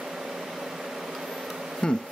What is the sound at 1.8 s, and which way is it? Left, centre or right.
Insect, left.